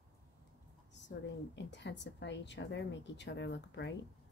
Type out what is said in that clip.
So they intensify each other, make each other look bright.